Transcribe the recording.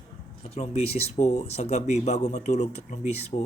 Tatlong beses po sa gabi bago matulog, tatlong beses po.